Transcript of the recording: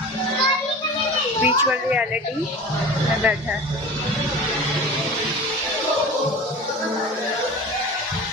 Virtual reality में बैठा है।